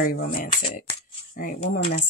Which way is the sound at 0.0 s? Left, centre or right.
Left.